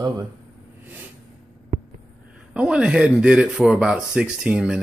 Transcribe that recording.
Oven. I went ahead and did it for about 16 minutes.